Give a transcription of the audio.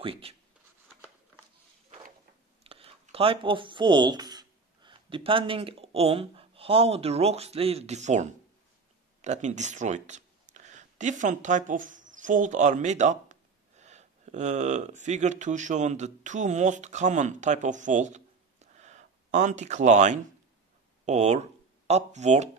Type of faults depending on how the rocks layer deform. That means destroyed. Different type of fault are made up. Figure 2 showing the two most common type of fault: anticline or upward.